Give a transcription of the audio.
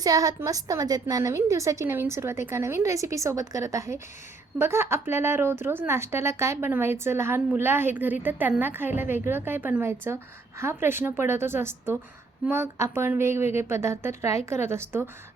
कसे आहात? मस्त मजेत ना? नवीन दिवसाची नवीन सुरुवात एका नवीन रेसिपीसोबत करत आहे. बघा, आपल्याला रोज रोज नाश्त्याला काय बनवायचं, लहान मुलं आहेत घरी तर त्यांना खायला वेगळं काय बनवायचं हा प्रश्न पडतच असतो. मग आपण वेगवेगळे पदार्थ ट्राय करत असतो.